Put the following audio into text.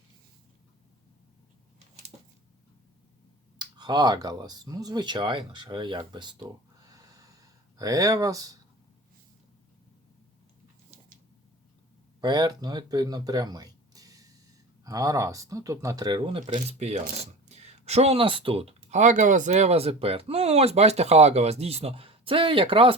Хагалас. Ну, звичайно ж, а як без того. Евас. Перт, ну, відповідно, прямий. Гаразд. Ну, тут на три руни, в принципі, ясно. Що у нас тут? Хагалас, Евас і Перт. Ну, ось, бачите, Хагалас, дійсно. Це якраз.